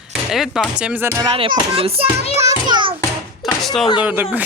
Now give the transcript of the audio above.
Evet, bahçemize neler yapabiliriz? Taş doldurduk.